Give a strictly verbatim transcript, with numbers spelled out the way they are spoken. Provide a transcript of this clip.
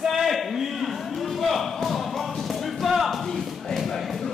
Cinq, oui, plus fort, plus fort.